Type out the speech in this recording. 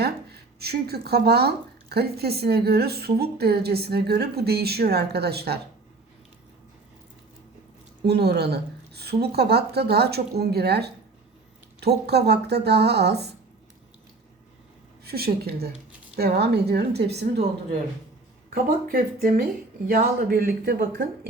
Çünkü kabağın kalitesine göre, suluk derecesine göre bu değişiyor arkadaşlar. Un oranı. Sulu kabakta daha çok un girer. Tok kabakta daha az. Şu şekilde devam ediyorum. Tepsimi dolduruyorum. Kabak köftemi yağla birlikte bakın.